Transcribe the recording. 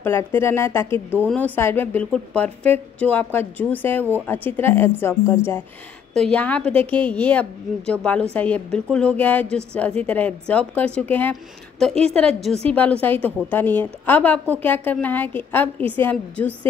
पलटते रहना है ताकि दोनों साइड में बिल्कुल परफेक्ट जो आपका जूस है वो अच्छी तरह एब्जॉर्ब कर जाए। तो यहाँ पे देखिए ये अब जो बालूशाही है बिल्कुल हो गया है, जूस अच्छी तरह एब्जॉर्ब कर चुके हैं। तो इस तरह जूसी बालूशाही तो होता नहीं है। तो अब आपको क्या करना है कि अब इसे हम जूस से